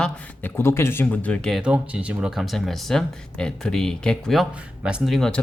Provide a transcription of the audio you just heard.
네, 구독해주신 분들께도 진심으로 감사의 말씀 드리겠고요. 말씀드린 것처럼.